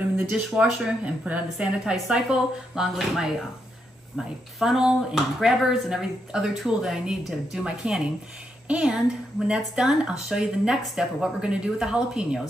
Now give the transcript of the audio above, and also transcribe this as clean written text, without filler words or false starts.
Them in the dishwasher and put on the sanitized cycle along with my funnel and grabbers and every other tool that I need to do my canning. And when that's done, I'll show you the next step of what we're going to do with the jalapenos.